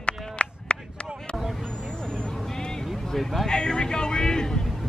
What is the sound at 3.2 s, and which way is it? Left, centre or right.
Speech, centre.